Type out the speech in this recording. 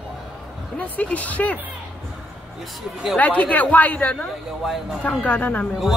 You know, see, it shift. It shift, it get like it get wider, no? Yeah, it get wider now. Thank God I know.